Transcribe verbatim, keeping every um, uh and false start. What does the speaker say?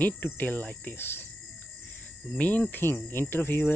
Need to tell like this. Main thing interviewer.